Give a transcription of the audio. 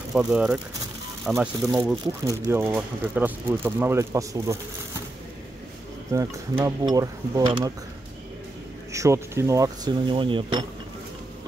В подарок. Она себе новую кухню сделала, как раз будет обновлять посуду. Так, набор банок. Четкий, но акции на него нету.